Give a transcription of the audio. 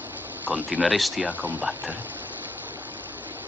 Continueresti a combattere?